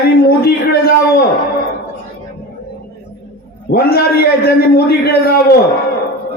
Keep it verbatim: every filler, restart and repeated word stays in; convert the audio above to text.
त्यांनी मोदीकडे जावं. वंजारी आहे, त्यांनी मोदीकडे जावं.